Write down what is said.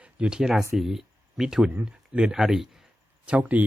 อยู่ที่ราศีมิถุนเรือนอริ โชคดี